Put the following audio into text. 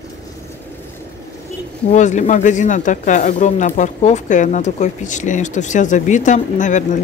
Возле магазина такая огромная парковка, и она такое впечатление, что вся забита. Наверное,